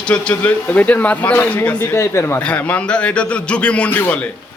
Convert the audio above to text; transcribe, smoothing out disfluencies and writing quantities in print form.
হচ্ছে তবে এটার মাথাটা ভাই মুন্ডি টাইপের মাথা। হ্যাঁ, মান্দা, এটা তো যুগি মুন্ডি বলে।